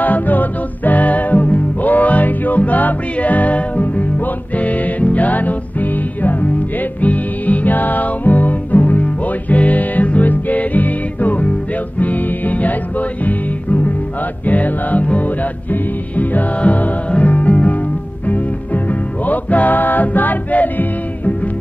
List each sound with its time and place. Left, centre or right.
0.0 s music: left